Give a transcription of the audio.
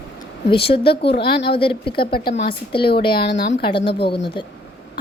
വിശുദ്ധ ഖുർആൻ അവതരിപ്പിക്കപ്പെട്ട മാസത്തിലൂടെയാണ് നാം കടന്നു പോകുന്നത്.